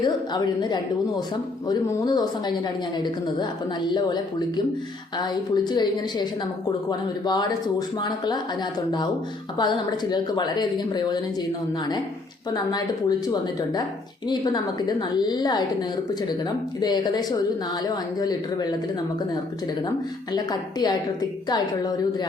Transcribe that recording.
ഇത് അവിടെ നിന്ന് 2-3 ദിവസം, ഒരു 3 ദിവസം കഴിഞ്ഞിട്ടാണ് ഞാൻ എടുക്കുന്നത്. അപ്പോൾ നല്ലപോലെ പുളിക്കും. ഈ പുളിച്ച് കഴിഞ്ഞതിന് ശേഷം നമുക്ക് കൊടുക്കുവാണെങ്കിൽ ഒരുപാട് സൂക്ഷ്മാണുക്കൾ അതിനകത്തുണ്ടാവും. അപ്പോൾ അത് നമ്മുടെ ചെടികൾക്ക് വളരെയധികം പ്രയോജനം ചെയ്യുന്ന ഒന്നാണ്. അപ്പോൾ നന്നായിട്ട് പുളിച്ച് വന്നിട്ടുണ്ട്. ഇനിയിപ്പോൾ നമുക്കിത് നല്ലതായിട്ട് നേർപ്പിച്ചെടുക്കണം. ഇത് ഏകദേശം ഒരു 4-5 ലിറ്റർ വെള്ളത്തിൽ നമുക്ക് നേർപ്പിച്ചെടുക്കണം. നല്ല കട്ടിയായിട്ടുള്ള തിക്കായിട്ടുള്ള ഒരു